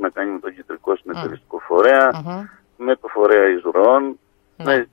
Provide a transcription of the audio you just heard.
Να κάνει με τον κεντρικό συνεταιριστικό φορέα, με το φορέα εισρωών, με